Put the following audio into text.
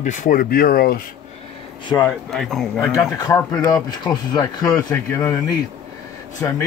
Before the bureaus. So I got the carpet up as close as I could so I could get underneath. So I made